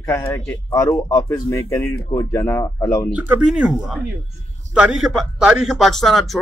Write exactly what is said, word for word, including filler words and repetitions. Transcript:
लिखा है कि R O office में कैंडिडेट को जाना अलाउ नहीं। तो कभी नहीं हुआ। तारीख तारीख पाकिस्तान आप छोड़।